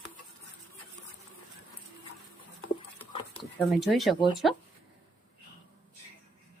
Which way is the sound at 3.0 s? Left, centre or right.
Centre.